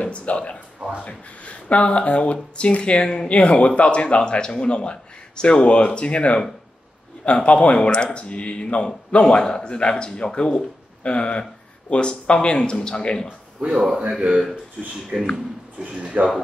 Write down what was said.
人知道这样。好啊。那我今天因为我到今天早上才全部弄完，所以我今天的PowerPoint 我来不及弄，弄完了，可是来不及用。可是我方便怎么传给你吗？我有那个就是跟你就是要。